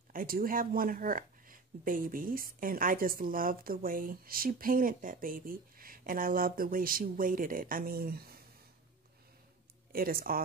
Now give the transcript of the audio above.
I do have one of her babies, and I just love the way she painted that baby, and I love the way she weighted it. I mean, it is awesome.